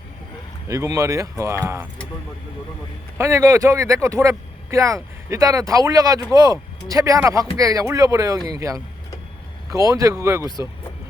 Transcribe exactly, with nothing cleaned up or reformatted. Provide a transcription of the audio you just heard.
일곱 마리요? 와. 여덟 마리가 여덟 마리. 형님 그 저기 내 거 돌에 그냥 일단은 다 올려가지고 채비 하나 바꾸게 그냥 올려버려 형님 그냥. 그거 언제 그거 하고 있어?